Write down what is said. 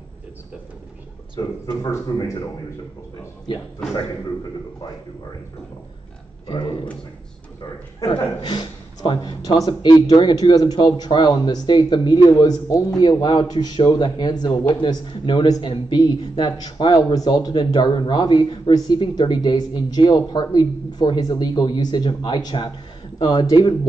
It's definitely reciprocal. The first clue makes it only reciprocal space. Yeah. The second clue could apply to our answer as well. But I wasn't listening. Sorry. It's fine. Toss up 8. During a 2012 trial in the state, the media was only allowed to show the hands of a witness known as MB. That trial resulted in Dharun Ravi receiving 30 days in jail, partly for his illegal usage of iChat. David